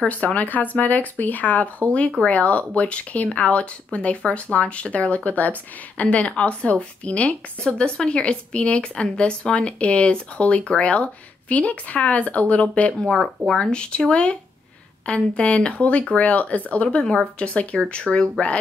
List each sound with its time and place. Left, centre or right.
0.1 s speech: left
13.0 s speech: centre
13.6 s speech: left